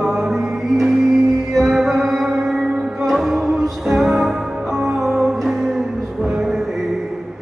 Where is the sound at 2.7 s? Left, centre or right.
Centre.